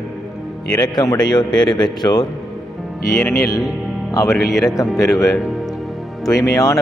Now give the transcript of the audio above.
இரக்கமுடையோர் பேறு பெற்றோர், ஏனெனில் அவர்கள் இரக்கம் பெறுவர். தூய்மையான.